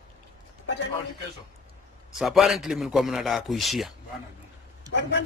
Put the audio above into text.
So apparently mlikuwa mnataka kuishia. Bana.